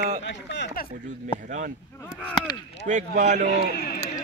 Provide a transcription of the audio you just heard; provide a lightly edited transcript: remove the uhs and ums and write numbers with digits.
मौजूद Mehran, quick ball हो।